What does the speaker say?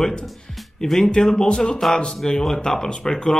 E vem tendo bons resultados. Ganhou a etapa no Supercross.